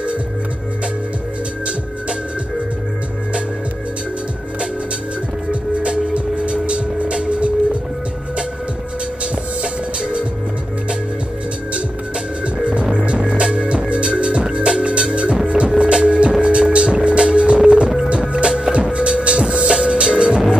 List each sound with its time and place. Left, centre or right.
5.5 s music: right
9.6 s music: right
12.9 s music: right
17.6 s a sound: right
18.3 s music: right